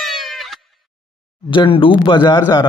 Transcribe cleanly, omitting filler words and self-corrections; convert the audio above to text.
झंडू बाजार जा रहा।